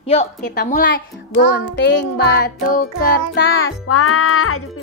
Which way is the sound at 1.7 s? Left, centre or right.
Left.